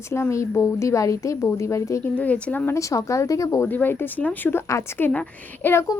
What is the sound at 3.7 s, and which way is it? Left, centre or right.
Speech, left.